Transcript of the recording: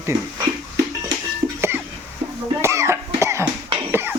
పెట్టింది.